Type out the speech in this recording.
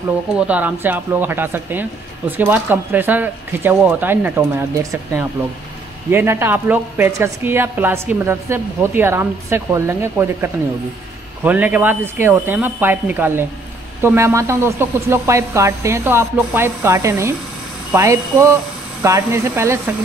लोगों को, वो तो आराम से आप लोग हटा सकते हैं। उसके बाद कंप्रेसर खिंचा हुआ होता है नटों में, आप देख सकते हैं आप लोग। ये नट आप लोग पेचकस की या प्लास की मदद से बहुत ही आराम से खोल लेंगे, कोई दिक्कत नहीं होगी। खोलने के बाद इसके होते हैं मैं पाइप निकाल लें। तो मैं मानता हूँ दोस्तों कुछ लोग पाइप काटते हैं, तो आप लोग पाइप काटे नहीं, पाइप को काटने से पहले।